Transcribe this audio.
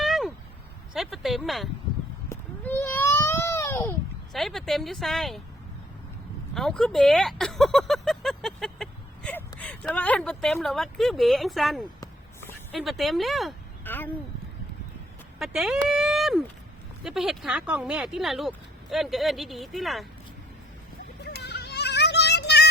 งใช้ปลาเต็มอ่ะ ใช้ปลาเต็มอยู่ไส เอาคือเบะ แล้วว่าเอิ้นปลาเต็มแล้วว่าคือเบะอังสัน เอิ้นปลาเต็มเร็ว ปลาเต็ม จะไปเห็ดขากล่องแม่ที่ล่ะลูก เอิ้นก็เอิ้นดีๆที่ล่ะ